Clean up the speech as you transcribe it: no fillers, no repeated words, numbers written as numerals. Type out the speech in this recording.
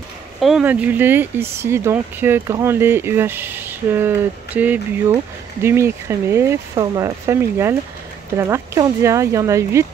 On a du lait ici, donc grand lait UHT bio, demi-écrémé, format familial de la marque Candia. Il y en a 8.